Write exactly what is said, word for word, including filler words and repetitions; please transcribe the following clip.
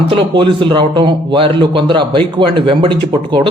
అంతలో పోలీసులు రావటం, వారిలో కొందరు ఆ బైక్ వాడిని వెంబడించి పట్టుకోవడం.